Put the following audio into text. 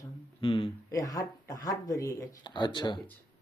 হুম। ওই হাত বেরিয়ে গেছে। আচ্ছা।